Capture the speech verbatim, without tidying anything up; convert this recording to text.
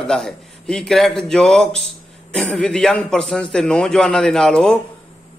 ہے۔ He cracked jokes with young persons, تے نوجواناں دے نال اوہ۔